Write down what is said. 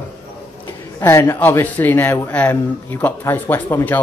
And obviously now you've got to face West Bromwich.